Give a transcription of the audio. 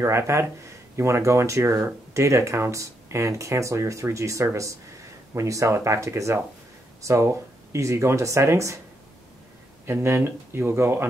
Your iPad, you want to go into your data accounts and cancel your 3G service when you sell it back to Gazelle. So easy, go into settings, and then you will go.